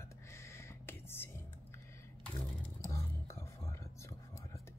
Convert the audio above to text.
Ketsin Yolan kafarat sofarat.